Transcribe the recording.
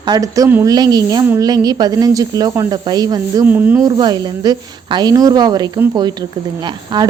அடுத்து முள்ளங்கிங்க. முள்ளங்கி 15 கிலோ கொண்ட பை வந்து 300 ரூபாயிலேருந்து 500 ரூபா வரைக்கும் போயிட்டுருக்குதுங்க.